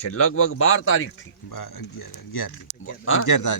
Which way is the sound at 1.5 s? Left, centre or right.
Left.